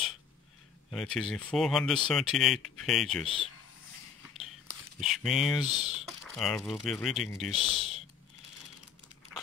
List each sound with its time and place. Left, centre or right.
0.9 s speech: centre
5.0 s speech: centre
5.7 s speech: centre
6.0 s speech: centre